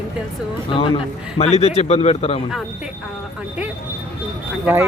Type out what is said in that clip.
తెలుసు. అవును, మళ్ళీ తెచ్చి ఇబ్బంది పెడతారా? అంతే. అంటే.